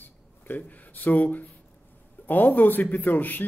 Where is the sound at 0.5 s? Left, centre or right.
Left.